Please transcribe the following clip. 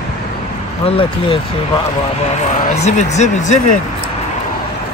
والله كليتشي با با با با زبد زبد زبد.